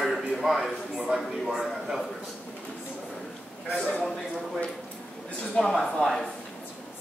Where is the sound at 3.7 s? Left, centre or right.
Centre.